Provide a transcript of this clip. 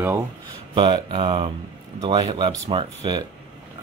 Will, but the Lihit Lab Smart Fit.